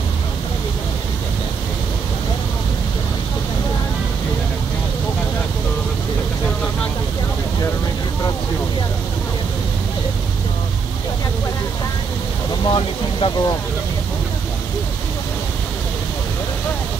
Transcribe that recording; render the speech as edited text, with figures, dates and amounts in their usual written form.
C'erano in vibrazioni. Non molli, sindaco.